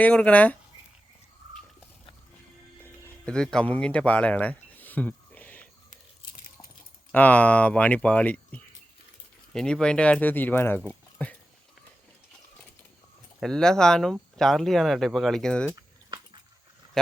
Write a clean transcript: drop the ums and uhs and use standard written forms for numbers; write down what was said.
കൊടുക്കണേ. ഇത് കമുങ്ങിന്റെ പാളയാണേ. ആ പണി പാളി. ഇനിയിപ്പോൾ അതിന്റെ കാര്യത്തിൽ തീരുമാനമാക്കും. എല്ലാ സാധനവും ചാർലിയാണ് കേട്ടോ ഇപ്പോൾ കളിക്കുന്നത്.